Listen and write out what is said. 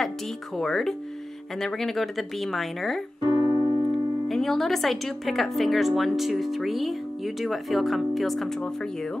That D chord, and then we're going to go to the B minor. And you'll notice I do pick up fingers 1, 2, 3. You do what feels comfortable for you.